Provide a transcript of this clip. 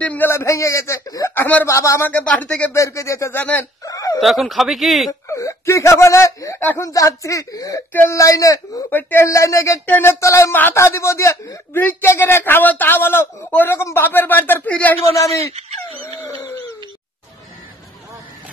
ডিম গেলা ভেঙে গেছে। আমার বাবা আমাকে বাড়ি থেকে বের করে দিয়েছে জানেন। তো এখন খাবি কি? কি খাবো না, এখন যাচ্ছি ট্রেন লাইনে, ওই ট্রেন লাইনে গিয়ে ট্রেনের তলায় মাথা দিব, দিয়ে ভিক্ষে করে খাবো। তা বলো, ওরকম বাপের বাড়িতে ফিরে আসবো না আমি।